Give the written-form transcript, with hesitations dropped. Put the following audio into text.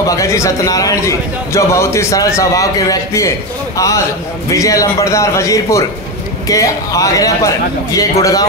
भगत जी सत्यनारायण जी जो बहुत ही सरल स्वभाव के व्यक्ति है, आज विजय लंबरदार वजीरपुर के आग्रह पर ये गुड़गांव।